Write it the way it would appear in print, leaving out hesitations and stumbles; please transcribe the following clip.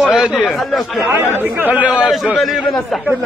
هادي خليوها.